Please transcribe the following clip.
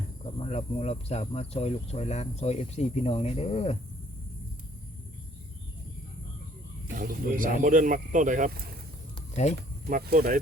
ก็มารับหูรับทราบมาซอยลูกซอยหลานซอย FC พี่น้องนี่เด้อ เบอร์ 3 พ่อเดือนมักตัวใดครับ ใช่ มักตัวใด